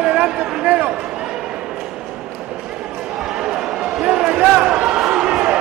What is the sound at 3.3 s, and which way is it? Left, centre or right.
Basketball bounce, centre.